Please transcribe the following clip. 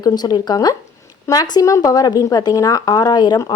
சொல்லியிருக்காங்க. Maximum power அப்படின்னு பார்த்தீங்கன்னா 6000.